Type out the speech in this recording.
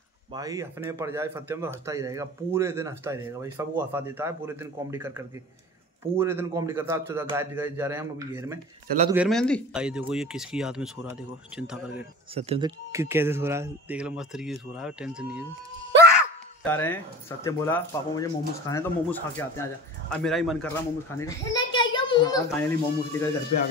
भाई हंसने पर जाए सत्यम तो हंसता ही रहेगा, पूरे दिन हंसता ही रहेगा भाई, सबको हंसा देता है पूरे दिन कॉमेडी कर करके, पूरे दिन कॉमेडी करता है। अच्छा गाय गाय जा रहे हैं हम अभी घेर में, चला तू घेर में जल्दी। भाई देखो ये किसकी याद में सो रहा है, देखो चिंता करके सत्यम तो कैसे सो रहा है, देख लो मस्त तरीके से सो रहा है, टेंशन नहीं है। जा रहे हैं, सत्यम बोला पापा मुझे मोमोज खाने हैं, तो मोमोज खा के आते हैं आजा। अब मेरा ही मन कर रहा है मोमोज खाने का। फाइनली मोमोज लेकर घर पे आ गए।